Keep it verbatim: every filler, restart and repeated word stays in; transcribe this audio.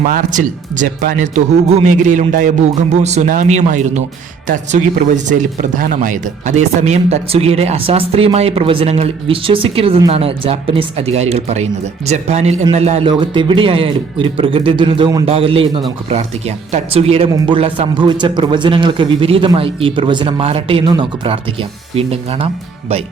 മാർച്ചിൽ ജപ്പാനിൽ തൊഹൂഗു മേഖലയിലുണ്ടായ ഭൂകമ്പവും സുനാമിയുമായിരുന്നു തത്സുകി പ്രവചിച്ചതിൽ പ്രധാനമായത്. അതേസമയം തത്സുകിയുടെ അശാസ്ത്രീയമായ പ്രവചനങ്ങൾ വിശ്വസിക്കരുതെന്നാണ് ജാപ്പനീസ് അധികാരികൾ പറയുന്നത്. ജപ്പാനിൽ എന്നല്ല, ലോകത്തെവിടെയായാലും ഒരു പ്രകൃതി ദുരന്തവും ഉണ്ടാകല്ലേ എന്ന് നമുക്ക് പ്രാർത്ഥിക്കാം. തത്സുകിയുടെ മുമ്പുള്ള സംഭവിച്ച പ്രവചനങ്ങൾക്ക് വിപരീതമായി ഈ പ്രവചനം മാറട്ടെ എന്നും നമുക്ക് പ്രാർത്ഥിക്കാം. വീണ്ടും കാണാം. ബൈ.